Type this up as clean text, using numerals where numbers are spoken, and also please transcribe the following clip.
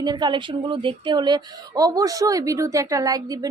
কালেকশনগুলো দেখতে হলে অবশ্যই ভিডিওতে একটা লাইক দিবেন।